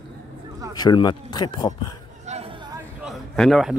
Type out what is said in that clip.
شو الماء très propre. هنا واحد.